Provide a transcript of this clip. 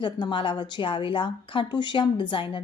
રત્નમાલા વચ્ચે આવેલા ખાટુશ્યામ ડિઝાઇનર.